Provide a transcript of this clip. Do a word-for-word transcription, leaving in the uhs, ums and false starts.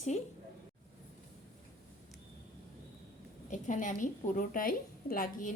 এখানে আমি পুরোটাই লাগিয়ে।